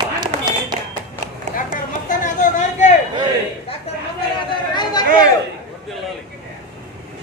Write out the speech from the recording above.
Doctor Mastan Yadav గారికి, doctor Mastan Yadav గారికి.